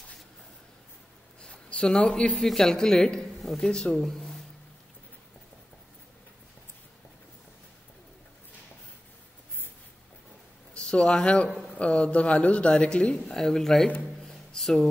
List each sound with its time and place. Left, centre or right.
1.4 s a sound: left
2.3 s speech: centre
10.7 s a woman's voice: left
13.2 s speech: centre
14.2 s music: centre